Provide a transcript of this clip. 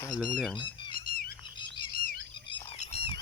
เหลืองๆ นะ